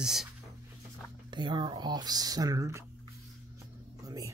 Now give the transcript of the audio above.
They are off-centered. Let me